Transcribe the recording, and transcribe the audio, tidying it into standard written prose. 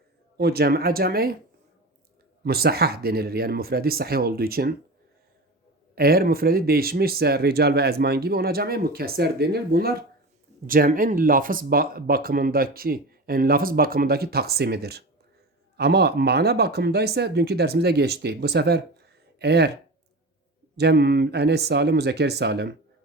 O cem'e cem'i musahhah denilir. Yani müfredi sahih olduğu için. Eğer müfredi değişmişse rical ve ezman gibi ona cem'i mükesser denilir. Bunlar cem'in lafız bakımındaki, yani lafız bakımındaki taksimidir. Ama mana bakımında ise dünkü dersimizde geçti. Bu sefer eğer cem enes salim, müzekker salim.